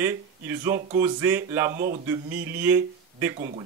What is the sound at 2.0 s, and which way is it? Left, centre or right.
Speech, centre.